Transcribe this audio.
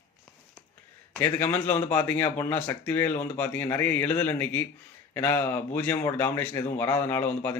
நேற்று கமெண்ட்ஸில் வந்து பார்த்தீங்க அப்படின்னா சக்திவேல் வந்து பார்த்தீங்க நிறைய எழுதல் இன்னைக்கு. ஏன்னா பூஜ்ஜியமோட டாமினேஷன் எதுவும் வராதனால வந்து பார்த்தீங்கன்னா.